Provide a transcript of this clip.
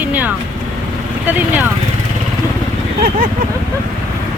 തിന്നോ? ഇക്ക തിന്നോ?